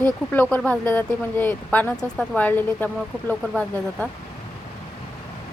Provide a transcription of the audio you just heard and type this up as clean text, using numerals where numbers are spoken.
हे खूप लवकर भाजले जाते, म्हणजे पानच असतात वाळलेले, त्यामुळे खूप लवकर भाजले जातात.